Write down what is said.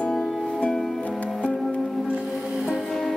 (no speech)